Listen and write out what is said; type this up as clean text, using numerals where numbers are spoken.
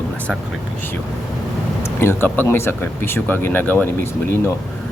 Na sakripisyo. Yung kapag may sakripisyo ka ginagawa ni Mygz Molino,